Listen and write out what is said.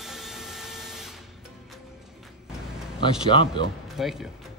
Nice job, Bill. Thank you.